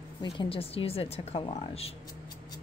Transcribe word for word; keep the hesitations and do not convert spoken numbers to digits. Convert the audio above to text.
We can just use it to collage.